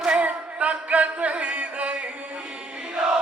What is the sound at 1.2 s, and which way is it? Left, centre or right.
Music, right.